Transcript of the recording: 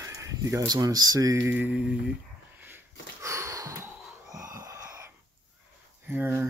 You guys want to see here?